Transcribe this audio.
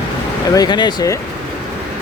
এবার এখানে এসে।